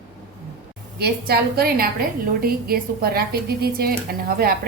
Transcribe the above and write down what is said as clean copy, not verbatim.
gas ચાલુ કરીને આપણે લોઢી ગેસ ઉપર રાખી દીધી છે અને હવે આપણે